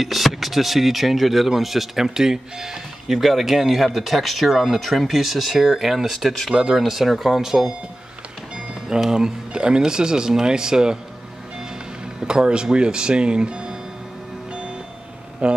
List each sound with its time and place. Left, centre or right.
0.0 s speech: centre
8.5 s music: centre
9.1 s speech: centre
12.2 s speech: right
15.4 s speech: right